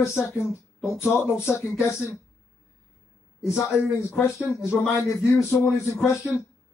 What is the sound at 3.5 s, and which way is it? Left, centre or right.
A man's voice, left.